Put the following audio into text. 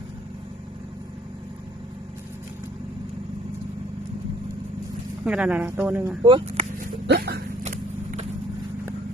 นั่นน่ะตัวหนึ่งอ่ะ โอ้ย